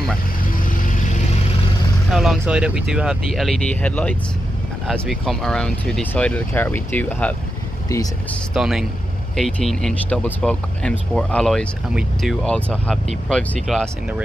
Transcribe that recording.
Now alongside it we do have the LED headlights, and as we come around to the side of the car we do have these stunning 18-inch double spoke M Sport alloys, and we do also have the privacy glass in the rear.